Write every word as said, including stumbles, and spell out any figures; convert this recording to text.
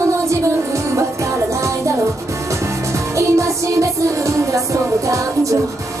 の自分わからないだろう。今示すんだその感情。